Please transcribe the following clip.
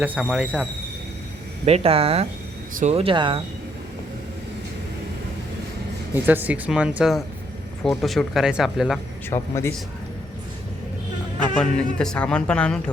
सांभाळायचं आता. बेटा, सो जा. इथं 6 मंथचं फोटोशूट करायचं आपल्याला शॉपमध्येच. आपण इथं सामान पण आणून ठेव.